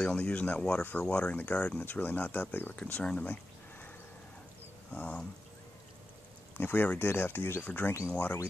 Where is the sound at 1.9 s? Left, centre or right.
Left.